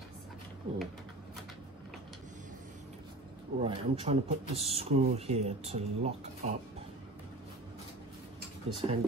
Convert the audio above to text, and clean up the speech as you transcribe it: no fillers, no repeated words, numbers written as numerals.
Right, I'm trying to put the screw here to lock up this hand.